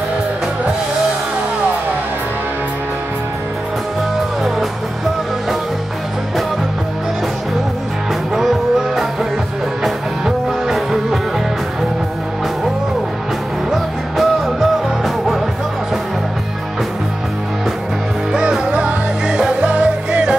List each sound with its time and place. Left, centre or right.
8.4 s music: centre
10.7 s music: centre
13.7 s music: centre
18.3 s music: right